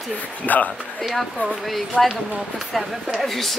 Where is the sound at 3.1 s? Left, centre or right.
Centre.